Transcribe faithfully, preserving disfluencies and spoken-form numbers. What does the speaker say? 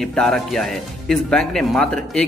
निपटारा किया है। इस बैंक ने मात्र एक।